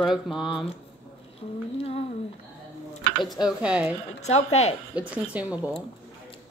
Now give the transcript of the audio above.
Broke, Mom. No. It's okay. It's okay. It's consumable.